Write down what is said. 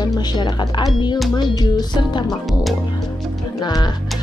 Masyarakat adil, maju, serta makmur. Nah,